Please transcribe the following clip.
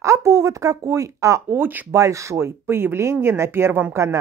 А повод какой? А очень большой. Появление на Первом канале.